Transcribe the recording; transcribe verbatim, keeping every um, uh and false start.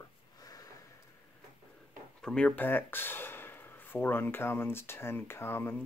Premier packs, four uncommons, ten commons.